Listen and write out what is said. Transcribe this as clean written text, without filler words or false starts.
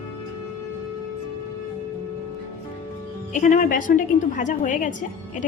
এখানে আমার বেসনটা কিন্তু ভাজা হয়ে গেছে, এটা।